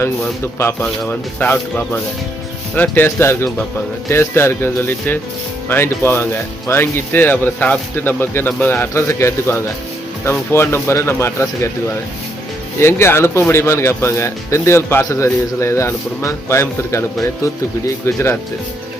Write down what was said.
வந்து பார்ப்பாங்க, வந்து சாப்பிட்டு பார்ப்பாங்க. நல்லா டேஸ்ட்டாக இருக்குன்னு பார்ப்பாங்க. டேஸ்ட்டாக இருக்குன்னு சொல்லிட்டு வாங்கிட்டு போவாங்க. வாங்கிட்டு அப்புறம் சாப்பிட்டு நமக்கு நம்ம அட்ரஸை கேட்டுக்குவாங்க. நம்ம ஃபோன் நம்பரு, நம்ம அட்ரஸை கேட்டுக்குவாங்க. எங்கே அனுப்ப முடியுமான்னு கேட்பாங்க. திண்டுக்கல் பார்சல் சர்வீஸில் எதுவும் அனுப்பணுமா? கோயம்புத்தூருக்கு அனுப்புகிறேன், தூத்துக்குடி, குஜராத்.